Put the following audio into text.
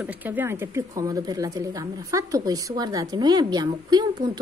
Perché ovviamente è più comodo per la telecamera. Fatto questo, guardate, noi abbiamo qui un punto.